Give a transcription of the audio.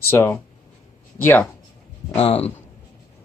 So, yeah.